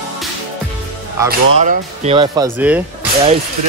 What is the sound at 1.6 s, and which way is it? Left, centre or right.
Speech, centre.